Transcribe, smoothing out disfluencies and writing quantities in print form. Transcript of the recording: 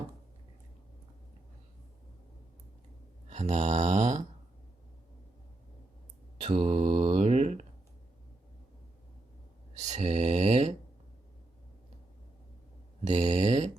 하나, 둘, 셋, 넷.